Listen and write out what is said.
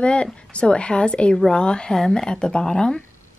So it has a raw hem at the bottom.